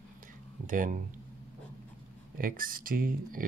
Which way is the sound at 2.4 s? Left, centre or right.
Right.